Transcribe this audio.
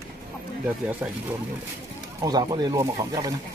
เดี๋ยวใส่รวมนี่ องศาก็เลยรวมกับของเจ้าไปนะ